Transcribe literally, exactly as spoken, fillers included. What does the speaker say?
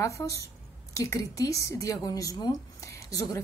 Και κριτής διαγωνισμού ζωγραφικής.